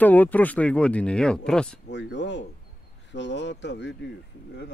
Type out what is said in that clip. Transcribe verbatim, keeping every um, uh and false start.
Ostalo od prošle godine, jel? Pras? O jo, salata vidiš, jedna.